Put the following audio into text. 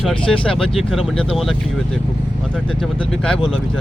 खडसे साहेबांची खरं म्हणजे आता मला कीव येते खूप. आता त्याच्याबद्दल मी काय बोला विचार.